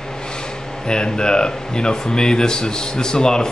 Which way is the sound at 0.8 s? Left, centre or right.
Centre.